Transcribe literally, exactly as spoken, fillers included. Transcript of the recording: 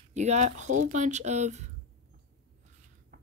You got a whole bunch of